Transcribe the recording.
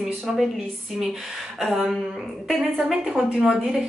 Sono bellissimi. Tendenzialmente continuo a dire